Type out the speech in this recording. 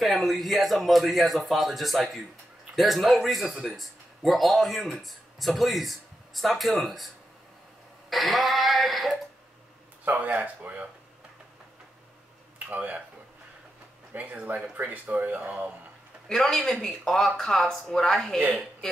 Family, he has a mother, he has a father just like you. There's no reason for this. We're all humans. So please, stop killing us. That's all we asked for, yo. All we asked for. Brings is like a pretty story. It don't even be all cops. What I hate.